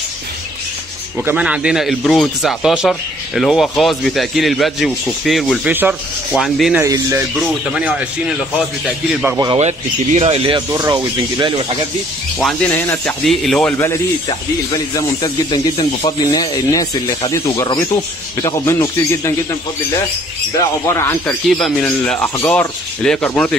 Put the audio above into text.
وكمان عندنا ال Pro 19 اللي هو خاص بتاكيل ال budgie والكوكتيل والفيشر. وعندنا ال Pro 28 اللي خاص بتاكيل البغبغاوات الكبيرة اللي هي الدرة والزنجبالي والحاجات دي. وعندنا هنا التحديق اللي هو البلدي، التحديق البلدي ده ممتاز جدا جدا بفضل الناس اللي خدته وجربته، بتاخد منه كتير جدا جدا بفضل الله. ده عبارة عن تركيبه من الأحجار اللي هي كربونات.